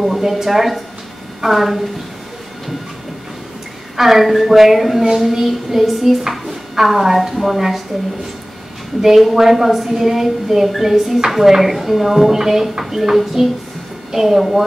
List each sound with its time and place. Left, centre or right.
0.2 s speech: centre
3.9 s speech: centre
9.0 s speech: centre